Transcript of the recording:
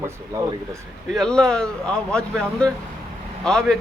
ಲಾವರಿಗೆ bus. ಎಲ್ಲ ಆ ವಾಜಪೇಯಿ ಅಂದರೆ ಆ ವ್ಯಕ್ತಿ.